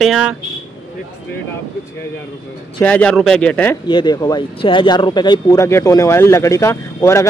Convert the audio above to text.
यहाँ? Fix rate आपको 6000 रुपये। 6000 रुपये गेट है। ये देखो भाई 6000 रुपये का ही पूरा गेट होने वाला है लकड़ी का। और अगर